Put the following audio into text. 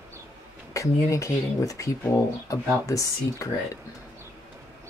Communicating with people about the secret.